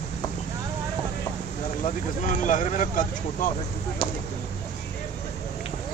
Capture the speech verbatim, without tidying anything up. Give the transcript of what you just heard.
यार अल्लाह की कसम, मैंने लग रहा है मेरा कद छोटा हो गया।